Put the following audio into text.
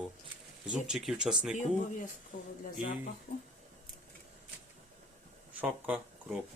Зубчиків І часнику, обов'язково для запаху. Шапка кропу.